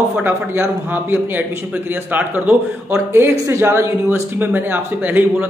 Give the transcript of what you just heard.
फटाफट यार वहां भी अपनी एडमिशन प्रक्रिया स्टार्ट कर दो। और एक से ज्यादा यूनिवर्सिटी में मैंने आपसे पहले ही बोला।